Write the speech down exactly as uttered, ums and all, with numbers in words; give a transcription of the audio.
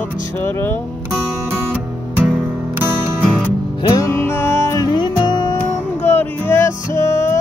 처럼 흩날리는 거리에서.